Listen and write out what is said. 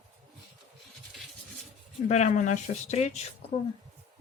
Беремо нашу стрічку.